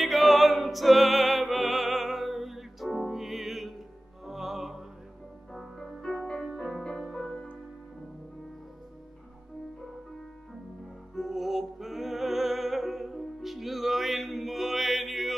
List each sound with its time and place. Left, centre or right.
0.0 s music: centre
6.0 s music: centre
11.1 s music: centre